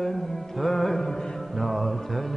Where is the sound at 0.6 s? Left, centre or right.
Centre.